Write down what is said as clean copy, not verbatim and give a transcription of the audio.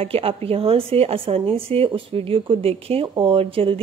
ताकि आप यहाँ से आसानी से उस वीडियो को देखें और जल्दी।